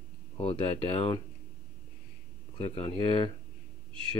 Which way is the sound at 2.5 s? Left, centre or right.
Left.